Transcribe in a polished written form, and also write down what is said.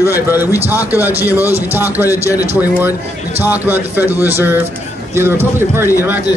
Right, brother. We talk about GMOs, we talk about Agenda 21, we talk about the Federal Reserve. The Republican Party, and I'm not going to